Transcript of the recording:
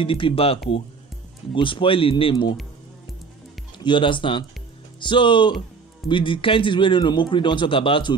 PDP back o, go spoil im name o. You understand? So with the kind things wey Reno Omokri don talk about.